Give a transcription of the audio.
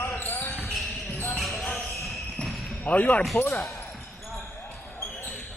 Oh, you gotta pull that.